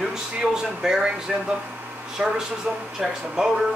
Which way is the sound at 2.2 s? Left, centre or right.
Right.